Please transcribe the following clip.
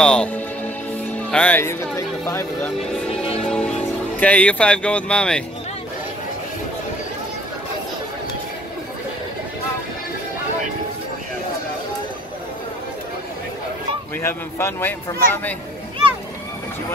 All right, you can take the five of them. Okay, you five go with mommy. We having fun waiting for mommy? Yeah.